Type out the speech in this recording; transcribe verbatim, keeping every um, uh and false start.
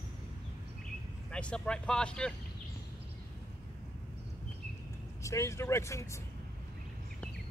Nice upright posture. Change directions.